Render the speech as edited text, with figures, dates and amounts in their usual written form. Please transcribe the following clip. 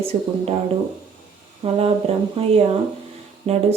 వేసుకుంటాడు. అలా బ్రహ్మయ్య.